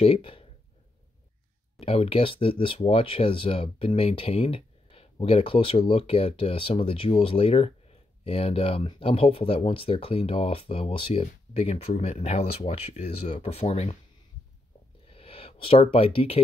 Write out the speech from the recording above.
Shape. I would guess that this watch has been maintained. We'll get a closer look at some of the jewels later, and I'm hopeful that once they're cleaned off, we'll see a big improvement in how this watch is performing. We'll start by DK.